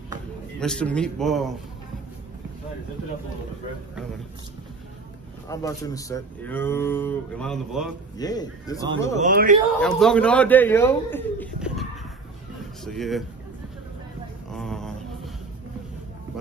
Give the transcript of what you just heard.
Mr. Meatball. Zip it up a little bit, bro. I'm about to in a sec. Yo, am I on the vlog? Yeah, this is a vlog. Yo. I'm vlogging all day, yo. So yeah.